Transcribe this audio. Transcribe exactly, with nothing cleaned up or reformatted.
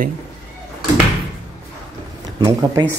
Hein? Nunca pensei.